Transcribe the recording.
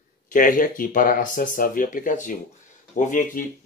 QR aqui para acessar via aplicativo. Vou vir aqui.